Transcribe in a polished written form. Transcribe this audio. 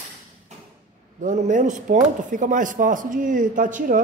Dando menos ponto, fica mais fácil de tá tirando.